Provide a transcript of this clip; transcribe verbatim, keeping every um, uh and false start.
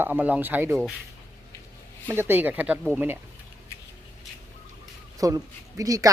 เอามาลองใช้ดู มันจะตีกับ Cactus Blue ไหมเนี่ย ส่วนวิธีการ